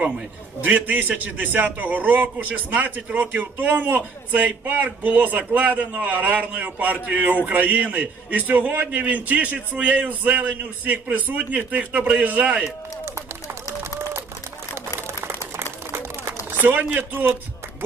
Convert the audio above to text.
2010 року, 16 років тому, цей парк було закладено Аграрною партією України. І сьогодні він тішить своєю зеленню всіх присутніх, тих, хто приїжджає. Сьогодні тут.